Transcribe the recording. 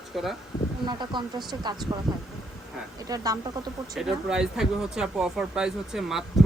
করা। ওনাটা কন্ট্রাস্টে কাজ করা থাকবে। হ্যাঁ। এটার দামটা কত পড়ছে? এটার প্রাইস থাকবে হচ্ছে আপু, অফার প্রাইস হচ্ছে মাত্র।